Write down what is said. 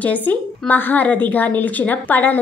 చేసి మహారథిగా నిలిచిన పడాల.